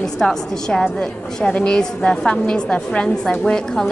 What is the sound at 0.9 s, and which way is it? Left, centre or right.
A woman's voice, left.